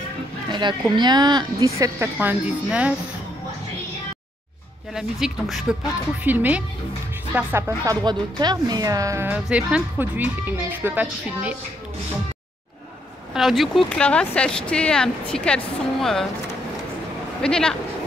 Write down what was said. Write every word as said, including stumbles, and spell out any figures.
Elle a combien? dix-sept quatre-vingt-dix-neuf. Il y a la musique, donc je peux pas trop filmer. J'espère que ça va pas me faire droit d'auteur, mais euh, vous avez plein de produits et je peux pas tout filmer. Donc... Alors du coup, Clara s'est acheté un petit caleçon. Euh... Venez là.